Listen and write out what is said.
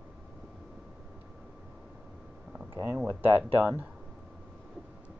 Okay, with that done,